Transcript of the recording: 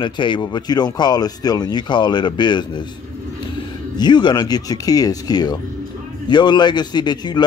The table, but you don't call it stealing. You call it a business. You're going to get your kids killed. Your legacy that you